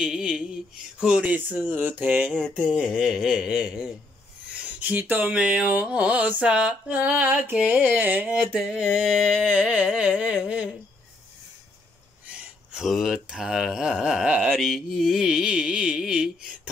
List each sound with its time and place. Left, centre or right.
0.0 s speech: centre
1.2 s mantra: right
2.7 s speech: centre
4.5 s a sound: right
4.8 s speech: right
5.4 s mantra: centre
8.5 s speech: centre
9.5 s mantra: right
12.3 s a sound: centre
12.8 s speech: centre; by 14.5 s right
14.5 s a sound: centre
14.9 s speech: centre